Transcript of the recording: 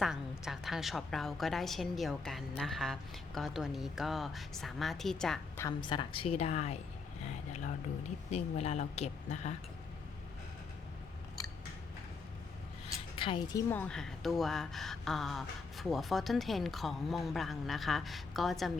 สั่งจากทางช็อปเราก็ได้เช่นเดียวกันนะคะ ก็ตัวนี้ก็สามารถที่จะทำสลักชื่อได้ เดี๋ยวเราดูนิดนึงเวลาเราเก็บนะคะ ใครที่มองหาตัว หัว Fountain Pen ของมองบลังนะคะ ก็จะ